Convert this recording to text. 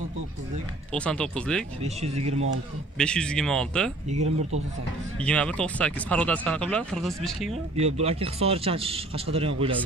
99lik. 99lik. 526. 526. 21 98. 21 98. Parodasi qanaqa bo'ladi? Qirg'iz Bishkekmi? Yo'q, bu aka Hisor chachish, Qashqadaryo qo'yiladi.